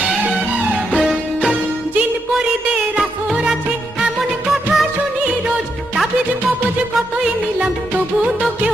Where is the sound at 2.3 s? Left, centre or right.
Centre.